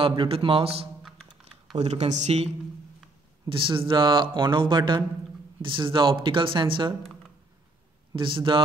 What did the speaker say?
Bluetooth mouse. Over you can see this is the on off button, this is the optical sensor, this is the